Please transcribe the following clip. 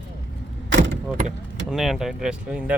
Okay, ఉన్నాయంట అడ్రస్లు. ఇందాక.